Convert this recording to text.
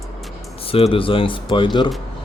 Це дизайн Spider.